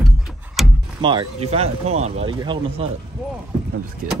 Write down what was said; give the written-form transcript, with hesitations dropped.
Mark, did you find it? Come on, buddy. You're holding us up. I'm just kidding.